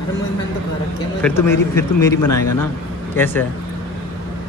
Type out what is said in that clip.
अरे मैंने तो खा रखी है। फिर तो मेरी बनाएगा ना, कैसे है?